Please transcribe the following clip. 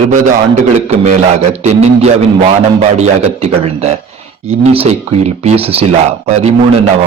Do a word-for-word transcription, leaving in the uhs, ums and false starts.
இருபது ஆண்டுகளுக்கு மேலாக தென்னிந்தியாவின் வானம்பாடியாக திகழ்ந்த இன்னிசை குயில் பி. சுசிலா பதிமூணு நவம்பர்.